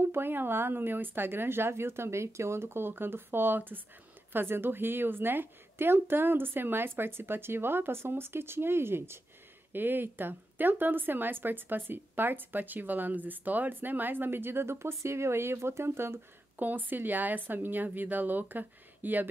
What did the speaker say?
Acompanha lá no meu Instagram, já viu também que eu ando colocando fotos, fazendo reels, né? Tentando ser mais participativa. Ó, passou um mosquitinho aí, gente. Eita, tentando ser mais participativa lá nos stories, né? Mas na medida do possível aí eu vou tentando conciliar essa minha vida louca e